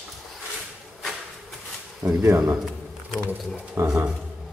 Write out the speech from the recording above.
А где она? Ну, вот она. Ага.